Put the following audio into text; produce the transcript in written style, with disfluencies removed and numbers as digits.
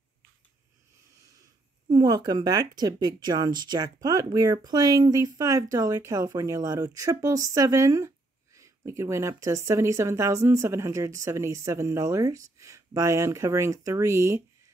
Welcome back to Big John's Jackpot. We are playing the $5 California Lotto 777. We could win up to $77,777 by uncovering three